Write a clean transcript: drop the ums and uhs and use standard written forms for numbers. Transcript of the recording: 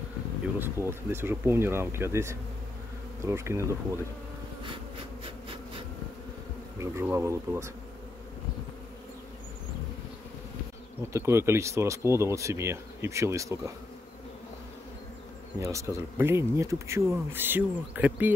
І в розплод. Десь вже повні рамки, а десь трошки не доходить. Вже бджола вилупилась. Вот такое количество расплода вот в семье. И пчелы столько. Мне рассказывали, блин, нету пчел, все, капец.